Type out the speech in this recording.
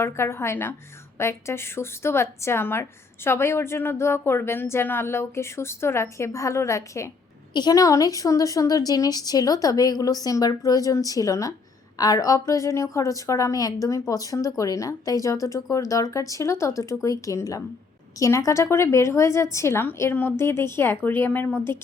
দরকার হয় না। ও একটা সুস্থ বাচ্চা আমার। সবাই ওর জন্য দোয়া করবেন যেন আল্লাহ ওকে সুস্থ রাখে, ভালো রাখে। এখানে অনেক সুন্দর সুন্দর জিনিস ছিল, তবে এগুলো সিম্বার প্রয়োজন ছিল না। আর অপ্রয়োজনীয় খরচ করা আমি একদমই পছন্দ করি না, তাই যতটুকু ওর দরকার ছিল ততটুকুই কিনলাম। কেনাকাটা করে বের হয়ে যাচ্ছিলাম, এর মধ্যেই দেখি অ্যাকোরিয়ামের মধ্যে।